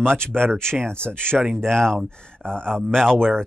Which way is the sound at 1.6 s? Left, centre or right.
Centre.